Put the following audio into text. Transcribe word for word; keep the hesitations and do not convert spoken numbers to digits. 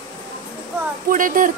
पुढे धर.